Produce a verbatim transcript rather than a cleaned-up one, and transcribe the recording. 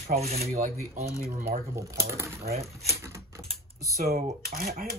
Probably gonna be like the only remarkable part, right? So I, I